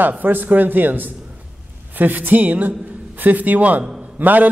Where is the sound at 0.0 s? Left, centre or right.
Right.